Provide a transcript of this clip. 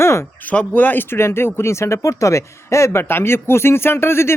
হ্যাঁ, সবগুলা স্টুডেন্টের কোচিং সেন্টার পড়তে হবে। এই বাট আমি যদি কোচিং সেন্টারে যদি